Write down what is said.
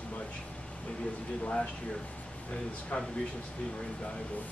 Much maybe as he did last year, and his contributions to the team are invaluable.